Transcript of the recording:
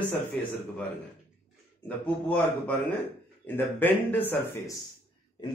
Surface இருக்கு பாருங்க, இந்த பூ பூவா இருக்கு பாருங்க, இந்த பெண்ட் சர்ஃபேஸ்.